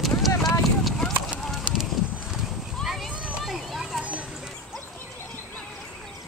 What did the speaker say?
Look at that buy you a pony, Harmony.